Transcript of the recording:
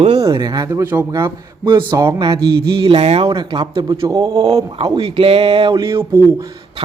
อร์นะฮะท่านผู้ชมครับ เมื่อ 2 นาทีที่แล้วนะครับท่านผู้ชมเอาอีกแล้วลิเวอร์พูล